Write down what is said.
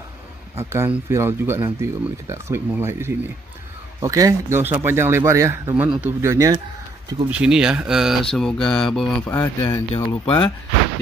Akan viral juga nanti teman. Kita klik mulai di sini. Oke, gak usah panjang lebar ya teman untuk videonya, cukup di sini ya. Semoga bermanfaat dan jangan lupa.